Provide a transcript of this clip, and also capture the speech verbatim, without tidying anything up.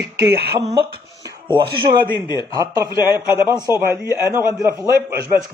كيحمق. وعرفتي شنو غادي ندير؟ هاد الطرف اللي غيبقى دابا نصوبها ليا أنا وغنديرها في ال live وعجباتك.